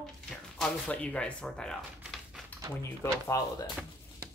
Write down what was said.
Here, I'll just let you guys sort that out when you go follow them.